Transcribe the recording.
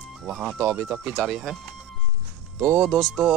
वहाँ तो अभी तक की जारी है। तो दोस्तों।